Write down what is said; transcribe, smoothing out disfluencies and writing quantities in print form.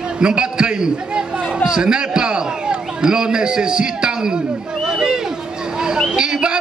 Numbatkaim, Cenepa, lo necesitan. Y va.